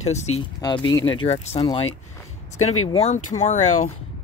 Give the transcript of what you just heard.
Toasty being in a direct sunlight. It's going to be warm tomorrow.